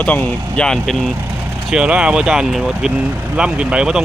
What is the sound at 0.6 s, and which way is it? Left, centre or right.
Speech, centre.